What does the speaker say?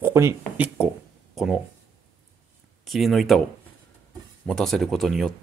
ここに1個、この桐の板を持たせることによっ